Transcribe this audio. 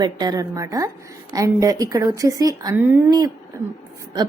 పెట్టారనమాట. అండ్ ఇక్కడ వచ్చేసి అన్ని.